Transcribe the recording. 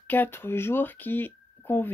4 jours qui conviennent.